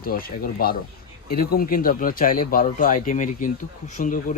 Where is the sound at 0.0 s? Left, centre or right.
Left.